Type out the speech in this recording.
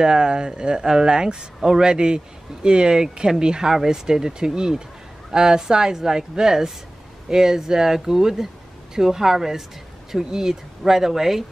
Length already it can be harvested to eat. A size like this is good to harvest to eat right away.